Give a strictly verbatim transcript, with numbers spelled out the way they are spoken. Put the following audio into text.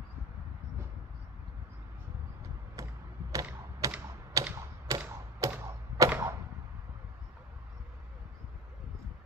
(no speech)